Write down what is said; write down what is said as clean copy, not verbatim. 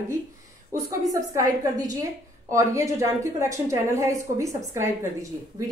उसको भी सब्सक्राइब कर दीजिए और ये जो जानकी कलेक्शन चैनल है इसको भी सब्सक्राइब कर दीजिए।